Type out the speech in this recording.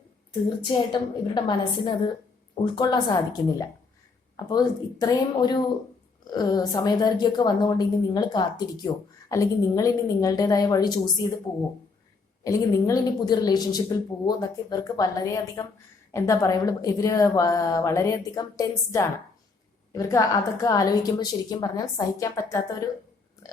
തീർച്ചയായിട്ടും ഇവരുടെ മനസ്സിന് അത് ഉൾക്കൊള്ളാൻ സാധിക്കുന്നില്ല. അപ്പോൾ ഇത്രയും ഒരു സമയദൈർഘ്യമൊക്കെ വന്നുകൊണ്ട് ഇനി നിങ്ങൾ കാത്തിരിക്കുമോ, അല്ലെങ്കിൽ നിങ്ങളിനി നിങ്ങളുടേതായ വഴി ചൂസ് ചെയ്ത് പോവോ, അല്ലെങ്കിൽ നിങ്ങളിനി പുതിയ റിലേഷൻഷിപ്പിൽ പോവോ എന്നൊക്കെ ഇവർക്ക് വളരെയധികം, എന്താ പറയുക, ഇവര് വളരെയധികം ടെൻസ്ഡ് ആണ്. ഇവർക്ക് അതൊക്കെ ആലോചിക്കുമ്പോൾ ശരിക്കും പറഞ്ഞാൽ സഹിക്കാൻ പറ്റാത്ത ഒരു